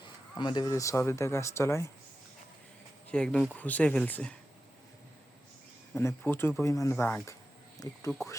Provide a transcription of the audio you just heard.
আমাদের সবেদা গাছতলায় সে একদম খুশে ফেলছে, মানে প্রচুর পরিমাণ রাগ, একটু।